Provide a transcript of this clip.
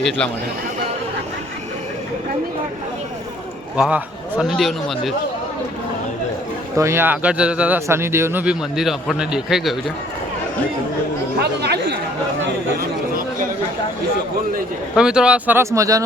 એટલા માટે. વાહ, શનિદેવનું મંદિર. તો અહીંયા આગળ જતા જતા શનિદેવનું બી મંદિર આપણને દેખાઈ ગયું છે. તો મિત્રો, આ સરસ મજાનું.